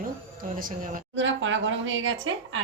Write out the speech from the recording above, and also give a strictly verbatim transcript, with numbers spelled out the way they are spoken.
তোমাদের সঙ্গে আবার। বন্ধুরা, কড়া গরম হয়ে গেছে আর।